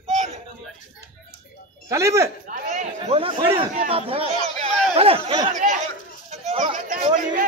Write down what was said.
चलिए।